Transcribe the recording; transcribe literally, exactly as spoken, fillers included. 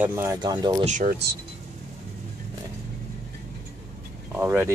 Have my gondola shirts already.